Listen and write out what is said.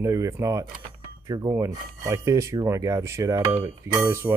New. If not, if you're going like this, you're going to gouge the shit out of it. If you go this way,